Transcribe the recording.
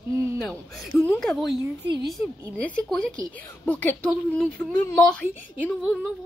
Não, eu nunca vou ir nesse coisa aqui, porque todo mundo no filme morre e não vou.